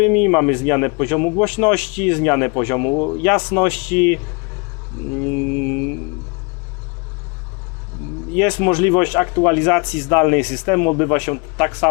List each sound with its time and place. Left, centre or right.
0.0 s speech: left
2.9 s speech: left
3.2 s speech: left
8.3 s speech: left
10.1 s speech: left
10.4 s speech: centre
10.7 s speech: left